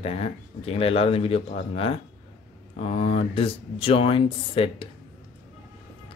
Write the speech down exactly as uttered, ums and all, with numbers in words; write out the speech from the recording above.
ஓகேங்களா? எல்லோரும் இந்த வீடியோ பாருங்கள். Disjoint set.